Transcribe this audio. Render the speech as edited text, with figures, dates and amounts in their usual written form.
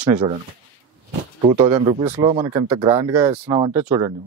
చూడండి, 2000 రూపీస్లో మనకి ఎంత గ్రాండ్గా ఇస్తున్నామంటే చూడండి.